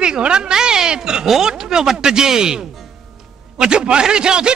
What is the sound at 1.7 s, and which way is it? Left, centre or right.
Speech, right.